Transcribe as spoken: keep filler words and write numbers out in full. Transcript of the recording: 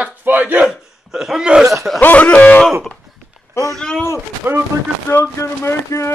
Try again! I missed! Oh no! Oh no! I don't think the cell's gonna make it!